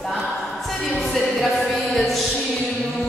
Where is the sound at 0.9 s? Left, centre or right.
Centre.